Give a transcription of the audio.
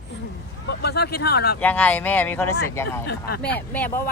บ่เศร้าคิดฮอดหรอก ยังไงแม่มีความรู้สึกยังไงครับ แม่บ่